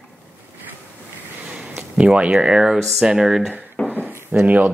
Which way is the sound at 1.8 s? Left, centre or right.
Right.